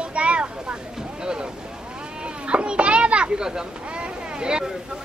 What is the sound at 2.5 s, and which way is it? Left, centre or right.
Children playing, right.